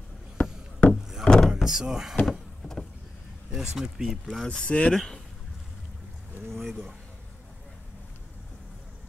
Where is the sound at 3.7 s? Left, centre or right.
Centre.